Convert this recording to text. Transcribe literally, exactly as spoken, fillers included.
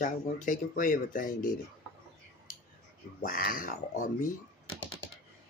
Y'all gonna take him for everything, did he? Wow. Or me?